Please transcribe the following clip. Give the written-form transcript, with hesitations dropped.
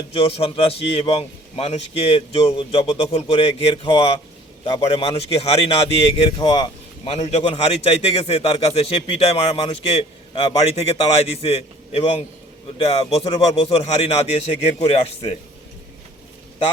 সন্ত্রাসী এবং মানুষকে জবরদখল করে ঘের খাওয়া, তারপরে মানুষকে হাড়ি না দিয়ে ঘের খাওয়া। মানুষ যখন হাড়ি চাইতে গেছে তার কাছে, সে পিটায় মানুষকে বাড়ি থেকে তাড়ায় দিছে এবং বছরের পর বছর হাড়ি না দিয়ে সে ঘের করে আসছে।